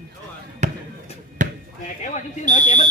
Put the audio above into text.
Nè kéo qua chút xíu nữa che bích.